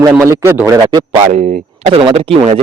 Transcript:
ইমরান মালিককে ধরে রাখতে পারে। আচ্ছা, তোমাদের কি মনে হয় যে